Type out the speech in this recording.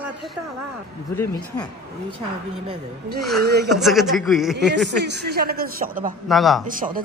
太大了。你不对没钱，有钱我给你买这个。你这这个忒贵。你试试一下那个小的吧。哪个？小的。